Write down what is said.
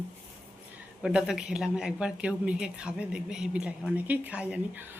ওটা তো খেলাম, একবার কেউ মেখে খাবে দেখবে হেভি লাগে, অনেকেই খায় জানি।